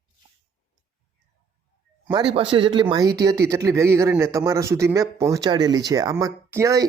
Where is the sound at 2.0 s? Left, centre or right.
Centre.